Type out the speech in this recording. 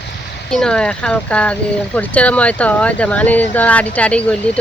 কি নয়, হালকা পরিচ্ছন্নময় তো অয় দে, মানে ধর আডি টাডি গইল্লে।